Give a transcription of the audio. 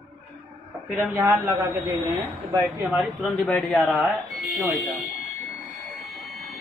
फिर हम यहाँ लगा के देख रहे हैं कि बैटरी हमारी तुरंत ही बैठ जा रहा है, क्यों ऐसा?